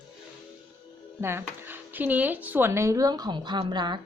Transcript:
นะทีนี้ส่วนในเรื่องของความรัก